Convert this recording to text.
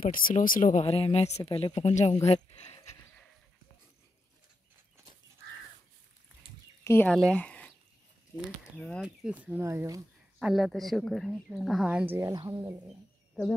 But slow slow आ रहे हैं, मैं इससे पहले पहुंच जाऊं घर। ਕੀ हाल है? ठीक ठाक, सुनायो। अल्लाह का शुक्र। हाँ जी, अल्हम्दुलिल्लाह।